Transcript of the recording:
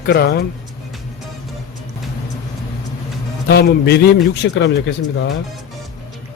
100g, 다음은 미림 60g 넣겠습니다.